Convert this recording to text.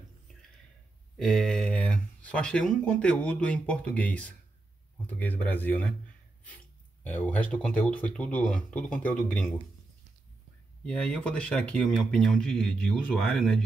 Só achei um conteúdo em português, português Brasil, né? O resto do conteúdo foi tudo conteúdo gringo. E aí eu vou deixar aqui a minha opinião de usuário, né?